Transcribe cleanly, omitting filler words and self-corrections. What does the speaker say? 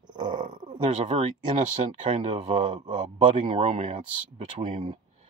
There's a very innocent kind of budding romance between